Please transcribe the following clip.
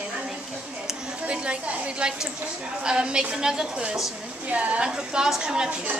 We'd like to make another person and put bars coming up here.